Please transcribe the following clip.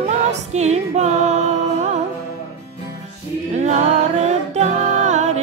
M-a schimbat și la răbdare.